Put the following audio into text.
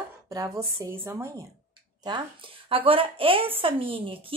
pra vocês amanhã, tá? Agora, essa mini aqui.